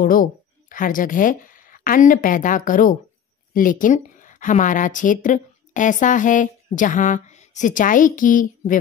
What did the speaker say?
हर जगह अन्न पैदा करो। लेकिन हमारा क्षेत्र ऐसा है जहां सिंचाई की।